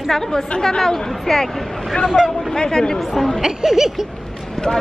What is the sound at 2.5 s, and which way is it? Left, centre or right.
Speech, centre.